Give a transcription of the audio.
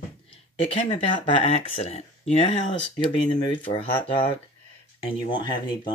It came about by accident. You know how you'll be in the mood for a hot dog and you won't have any bun?